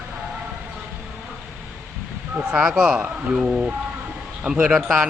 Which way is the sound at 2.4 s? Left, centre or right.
Centre.